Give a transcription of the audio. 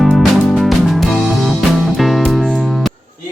ಈ.